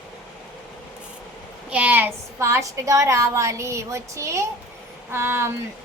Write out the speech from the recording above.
Yes, ఫాస్ట్గా రావాలి వచ్చి.